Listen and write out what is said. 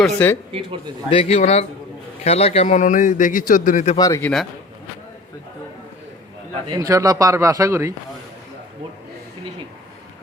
করছে, দেখি ওনার খেলা কেমন, উনি দেখি 14 নিতে পারে কিনা। ইনশাল্লাহ পারবে আশা করি। ফিনিশিং।